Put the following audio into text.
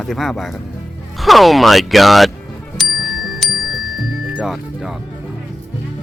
35 บาทครับ Oh my God. ยอดยอด